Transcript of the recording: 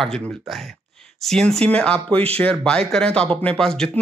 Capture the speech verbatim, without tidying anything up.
Margin मिलता है। C N C में आप कोई शेयर बाय करें तो आप अपने पास जितना